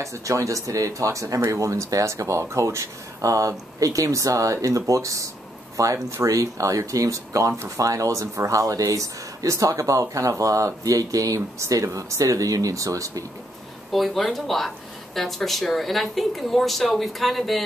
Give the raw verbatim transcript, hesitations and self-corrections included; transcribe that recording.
Joins us today to talk some Emory women's basketball. Coach, uh, eight games uh, in the books, five and three. Uh, your team's gone for finals and for holidays. Just talk about kind of uh, the eight-game state of state of the union, so to speak. Well, we've learned a lot, that's for sure. And I think more so we've kind of been.